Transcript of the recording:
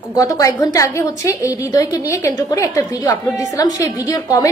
গত কয়েক ঘন্টা আগে হচ্ছে এই হৃদয়কে নিয়ে কেন্দ্র করে একটা ভিডিও আপলোড দিয়েছিলাম, সেই ভিডিওর কমেন্ট।